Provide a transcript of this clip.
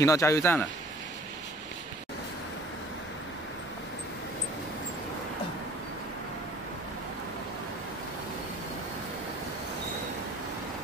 停到加油站了。